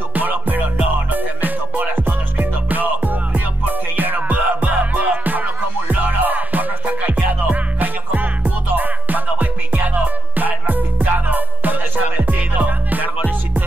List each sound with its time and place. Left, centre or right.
0.1 s music: right